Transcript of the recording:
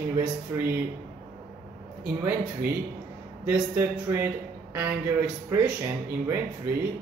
Inventory, the State Trait Anger Expression Inventory.